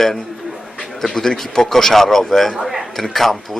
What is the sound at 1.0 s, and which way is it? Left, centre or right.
A man's voice, centre.